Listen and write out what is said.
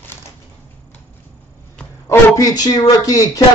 OPC rookie, Kevin.